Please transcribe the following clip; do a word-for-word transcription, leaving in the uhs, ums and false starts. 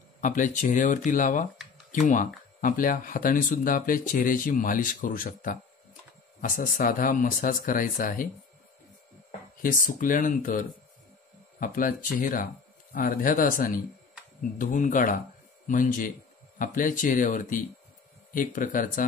आपल्या चेहऱ्यावरती लावा किंवा आपल्या हाताने सुद्धा आपल्या चेहऱ्याची मालिश करू शकता. असा साधा मसाज करायचा आहे. हे सुकल्यानंतर आपला चेहरा अर्ध्या तासाने धुवून काढा, म्हणजे आपल्या चेहऱ्यावरती एक प्रकारचा.